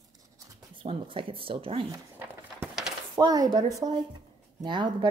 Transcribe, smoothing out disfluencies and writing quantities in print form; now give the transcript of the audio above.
This one looks like it's still drying. Fly, butterfly. Now the